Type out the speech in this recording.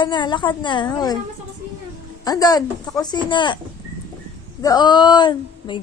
Na, lakad na. Hoy. Andon, sa kusina. Doon. May